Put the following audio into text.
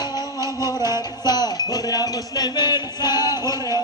Mahurat sahur ya muslimin, sahur ya.